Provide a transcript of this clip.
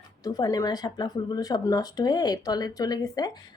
তুফানে মানে শাপলা ফুলগুলো সব নষ্ট হয়ে তলে চলে গেছে।